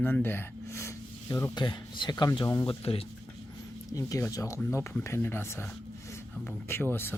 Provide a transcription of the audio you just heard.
있는데 이렇게 색감 좋은 것들이 인기가 조금 높은 편이라서 한번 키워서.